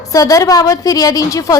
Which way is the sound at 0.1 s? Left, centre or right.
Left.